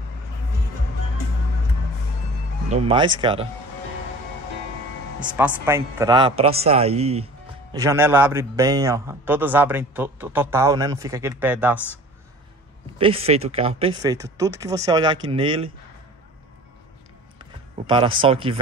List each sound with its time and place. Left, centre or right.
2.7 s a man's voice: centre
5.3 s a man's voice: centre
12.9 s a man's voice: centre
17.8 s a man's voice: centre